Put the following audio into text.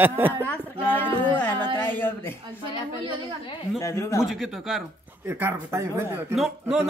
La druga lo trae, hombre. No, muy chiquito el carro. El carro que está ahí enfrente. No.